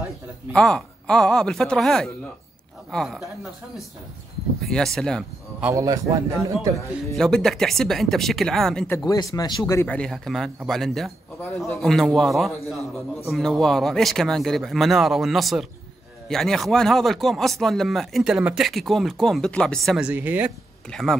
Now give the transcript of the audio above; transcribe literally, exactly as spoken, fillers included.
هاي ثلاثمية. آه آه آه بالفترة هاي. لا. آه. عندنا ال خمسة آلاف. يا سلام. آه والله يا اخوان، لأنه انت لو بدك تحسبها انت بشكل عام، انت قويسمة شو قريب عليها كمان؟ أبو علندا، ام نواره، ام نواره، إيش كمان قريب؟ منارة والنصر. يعني يا اخوان هذا الكوم أصلا لما انت لما بتحكي كوم، الكوم بيطلع بالسما زي هيك الحمام.